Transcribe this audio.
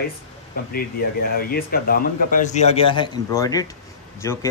Complete दिया गया है। ये इसका दामन का पैच दिया गया है एम्ब्रॉयडर्ड, जो कि।